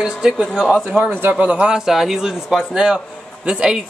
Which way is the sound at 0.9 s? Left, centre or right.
Right.